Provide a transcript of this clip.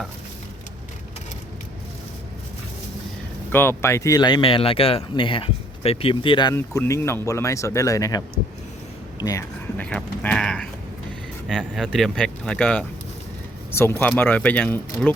ก็ไปที่ LINE MAN แล้วก็นี่ฮะไปพิมพ์ที่ร้านคุณนิ้งหน่องผลไม้สดได้เลยนะครับ เนี่ยนะครับ เนี่ยแล้วเตรียมแพ็คแล้วก็ ส่งความอร่อยไปยังลูก